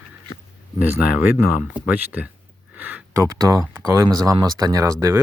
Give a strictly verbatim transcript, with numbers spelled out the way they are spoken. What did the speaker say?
Не знаю, видно вам, бачите? Тобто, коли ми з вами останній раз дивилися,